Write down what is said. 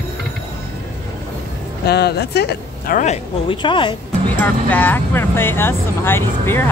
That's it. All right. Well, we tried. We are back. We're going to play us some Heidi's Bier.